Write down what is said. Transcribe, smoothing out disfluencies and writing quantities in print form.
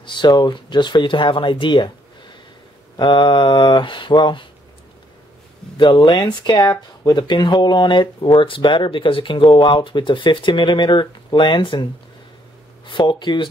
So just for you to have an idea. Well, the lens cap with a pinhole on it works better because you can go out with the 50mm lens and focus.